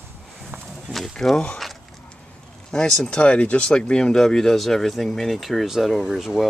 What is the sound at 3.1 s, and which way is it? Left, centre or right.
Speech, left.